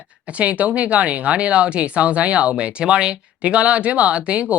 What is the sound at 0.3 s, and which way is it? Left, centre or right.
Speech, right.